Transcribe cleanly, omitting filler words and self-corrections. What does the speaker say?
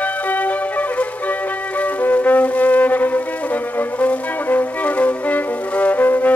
(no speech)